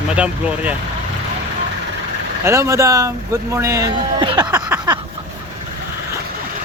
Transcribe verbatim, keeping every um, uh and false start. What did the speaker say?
Madam Gloria. Hello, Madam. Good morning.